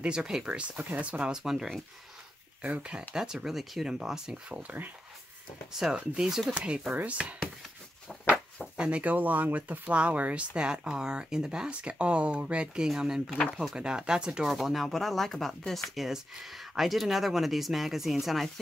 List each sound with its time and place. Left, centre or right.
0.0 s speech: centre
1.3 s speech: centre
2.8 s speech: centre
5.7 s speech: centre
6.9 s speech: right
8.7 s speech: centre
9.1 s speech: right
12.8 s speech: centre